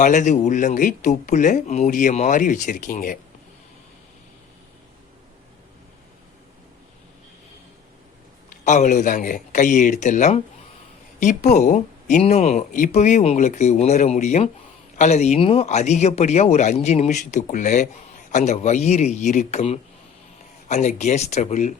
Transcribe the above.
வலது உள்ளங்கை தொப்புல மூடிய மாதிரி வச்சுருக்கீங்க. அவ்வளவுதாங்க. கையை எடுத்துடலாம். இப்போது இன்னும் இப்போவே உங்களுக்கு உணர முடியும், அல்லது இன்னும் அதிகப்படியாக ஒரு 5 நிமிஷத்துக்குள்ளே அந்த வயிறு இறுக்கம், அந்த கேஸ் ட்ரபிள்.